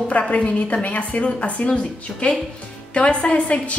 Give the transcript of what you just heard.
Para prevenir também a sinusite, ok? Então essa receitinha.